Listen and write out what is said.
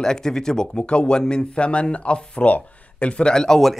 ال activity book مكون من 8 أفرع. الفرع الأول.